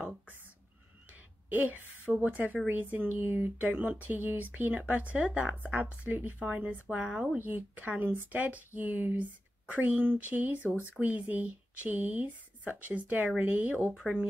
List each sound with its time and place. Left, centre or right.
1.5 s a woman's voice: right
7.3 s speech: right